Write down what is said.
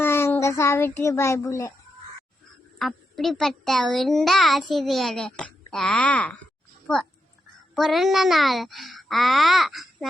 எங்க சாவித்ரிபாய் புலே. அப்படிப்பட்ட உயர்ந்த ஆசிரியர் பிறந்த நாள்.